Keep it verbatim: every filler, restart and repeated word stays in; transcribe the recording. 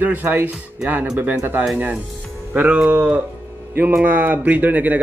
Size, yan, nagbebenta tayo niyan. Pero yung mga breeder na ginagamit